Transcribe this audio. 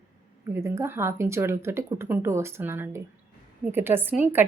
ఈ విధంగా half inch వెడల్పుతోటి కుట్టుకుంటూ వస్తున్నానండి. మీకు డ్రెస్ని కట్.